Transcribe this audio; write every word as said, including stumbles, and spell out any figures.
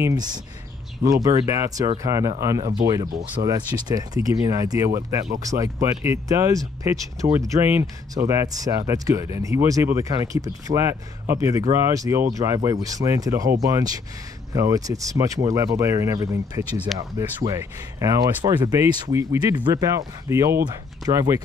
Little bird baths are kind of unavoidable. So that's just to, to give you an idea what that looks like. But it does pitch toward the drain, so that's uh, that's good. And he was able to kind of keep it flat up near the garage. The old driveway was slanted a whole bunch. So it's, it's much more level there, and everything pitches out this way. Now, as far as the base, we, we did rip out the old driveway.